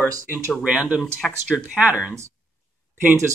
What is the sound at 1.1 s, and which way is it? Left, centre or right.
Speech, centre.